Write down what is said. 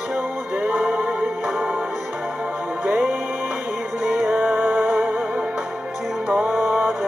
Shoulders. You raise me up to more.